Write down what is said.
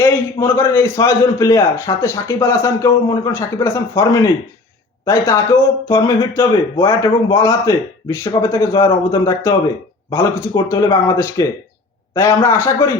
এই মনে করেন এই 6 জন প্লেয়ার, সাথে সাকিব আল হাসানকেও মনে করেন সাকিব আল হাসান ফর্মে নেই, তাই তাকেও ফর্মে ফিরতে হবে। ব্যাট এবং বল হাতে বিশ্বকাপে তাকে জয়ের অবদান রাখতে হবে, ভালো কিছু করতে হলে বাংলাদেশকে। তাই আমরা আশা করি।